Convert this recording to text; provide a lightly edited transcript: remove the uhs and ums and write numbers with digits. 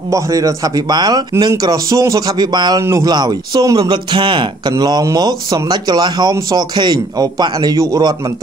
បស់រាជរដ្ឋាភិបាលនិងក្រសួងសុខាភិបាលនោះឡើយ។ សូមរំលឹកថា កន្លងមកសម្ដេចក្រឡាហោមសខេង ឧបនាយករដ្ឋមន្